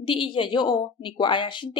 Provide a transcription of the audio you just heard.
Ndiꞌi ya yoꞌo ni kuaꞌa ña xinte.